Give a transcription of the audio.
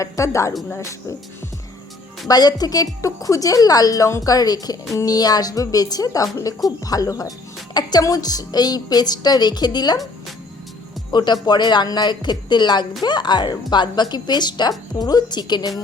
কালারটা দারুণ আসবে। বাজার থেকে একটু খুঁজে লাল লঙ্কা রেখে নিয়ে আসবে বেছে, তাহলে খুব ভালো হয়। এক চামচ এই পেস্টটা রেখে দিলাম, ওটা পরে রান্নার ক্ষেত্রে লাগবে। আর বাদবাকি পেস্টটা পুরো চিকেনের।